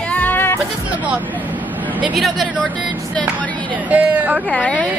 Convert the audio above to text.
Put this in the vlog. If you don't go to Northridge, then what are you doing? Okay.